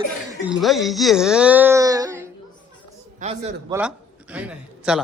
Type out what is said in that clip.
Easy है. हा sir, बोला. चला.